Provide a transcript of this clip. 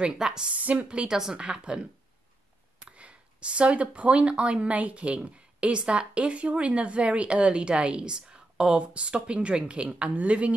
Drink. That simply doesn't happen. So the point I'm making is that if you're in the very early days of stopping drinking and living